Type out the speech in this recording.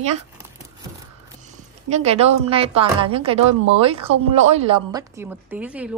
Nhá. Những cái đôi hôm nay toàn là những cái đôi mới, không lỗi lầm bất kỳ một tí gì luôn.